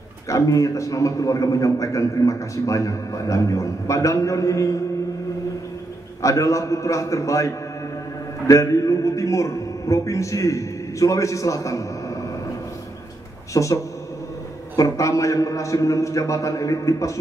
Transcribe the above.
Kami atas nama keluarga menyampaikan terima kasih banyak Pak Danyon. Pak Danyon ini adalah putra terbaik dari Luwu Timur, Provinsi Sulawesi Selatan. Sosok pertama yang berhasil menembus jabatan elit di pasukan.